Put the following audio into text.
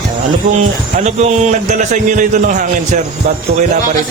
Ano pong nagdala sa inyo rito ng hangin, sir? Ba't po kayo naparito?